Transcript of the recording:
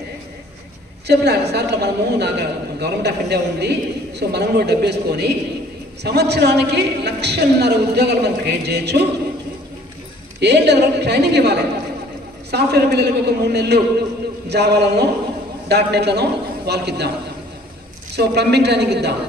చెప్పిన సార్ ఇట్లా మనము నాకు గవర్నమెంట్ ఆఫ్ ఇండియా ఉంది, సో మనం కూడా డబ్బు వేసుకొని సంవత్సరానికి 1.5 లక్ష ఉద్యోగాలు మనం క్రియేట్ చేయొచ్చు. ఏంటంటే ట్రైనింగ్ ఇవ్వాలి. సాఫ్ట్వేర్ పిల్లలకు ఒక 3 నెలలు జావాలను .NETలను వాళ్ళకి ఇద్దాం. So plumbing training ఇద్దాం.